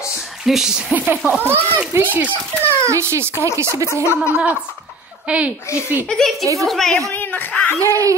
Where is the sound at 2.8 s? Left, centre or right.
Right.